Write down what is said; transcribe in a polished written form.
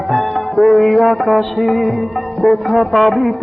ওই আকাশে কোথা পাবি?